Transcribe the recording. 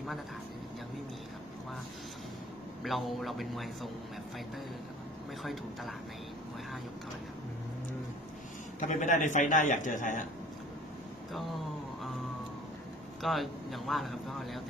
มาตรฐานยังไม่มีครับ เพราะว่า เราเป็นมวยทรงแบบ fighter ครับไม่ค่อยถูกตลาดในมวย5ยกเท่าไหร่ครับ ถ้าเป็นไปได้ในไฟต์หน้าอยากเจอใครฮะ ก็อย่างว่าแหละครับก็แล้ว